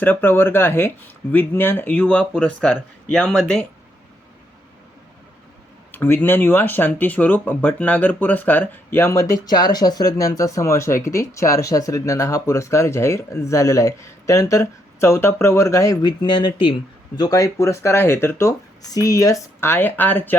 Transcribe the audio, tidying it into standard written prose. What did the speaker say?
तिसरा प्रवर्ग आहे विज्ञान युवा पुरस्कार. यामध्ये विज्ञान युवा शांतीस्वरूप भटनागर पुरस्कार, यामध्ये चार शास्त्रज्ञांचा समावेश आहे. किती? चार शास्त्रज्ञांना हा पुरस्कार जाहीर झालेला आहे. त्यानंतर चौथा प्रवर्ग आहे विज्ञान टीम. जो काही पुरस्कार आहे तर तो CSIRच्या.